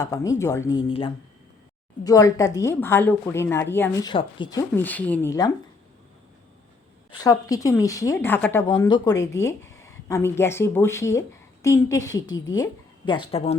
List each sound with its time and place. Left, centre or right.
0.0 s speech: centre
7.2 s speech: centre